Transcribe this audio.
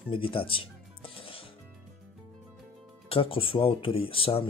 Meditacije. Kako su autori sami